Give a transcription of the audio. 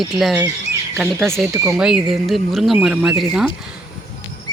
வீட்டில் கண்டிப்பாக சேர்த்துக்கோங்க. இது வந்து முருங்கை மரம் மாதிரி தான்.